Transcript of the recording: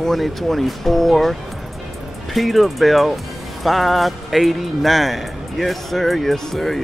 2024 Peterbilt 589. Yes, sir. Yes, sir.